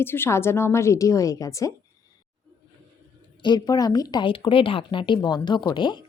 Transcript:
কিছু সাজানো আমার রেডি হয়ে গেছে। এরপর আমি টাইট করে ঢাকনাটি বন্ধ করে।